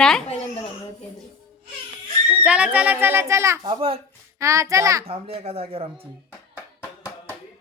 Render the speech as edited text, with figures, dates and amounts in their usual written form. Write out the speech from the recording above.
नाही? चला चला चला चला. हा बघ. हा चला. गाडी थांबली एका जागेवर आमची.